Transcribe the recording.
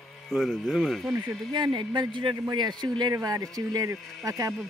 Öyle değil mi? Konuşurduk yani ben girerim oraya, suyları vardı, suyları. Bak abi.